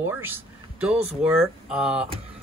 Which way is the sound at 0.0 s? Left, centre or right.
Centre.